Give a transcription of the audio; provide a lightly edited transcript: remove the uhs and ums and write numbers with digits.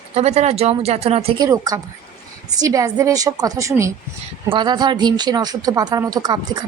তবে তারা যম যাতনা থেকে রক্ষা পায়। শ্রী ব্যাসদেবের এসব কথা শুনে গদাধর ভীমসেন অশ্বত্থ পাতার মতো কাঁপতে কাঁপতে।